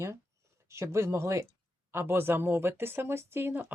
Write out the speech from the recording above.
Щоб ви змогли або замовити самостійно,